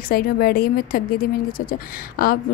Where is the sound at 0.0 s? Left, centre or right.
Left.